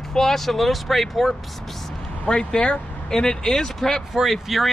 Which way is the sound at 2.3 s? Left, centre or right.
Left.